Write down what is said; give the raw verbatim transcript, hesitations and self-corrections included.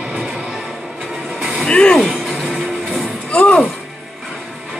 Mm. Ugh.